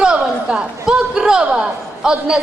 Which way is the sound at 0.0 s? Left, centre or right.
Centre.